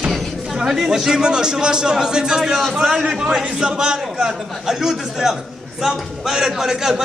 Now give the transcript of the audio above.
От іменно, що ваша опозиція стояла за людьми і за барикадами, а люди стояли перед барикадами.